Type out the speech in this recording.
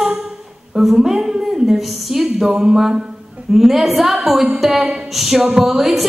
В мене не всі дома. Не забудьте, що полиця.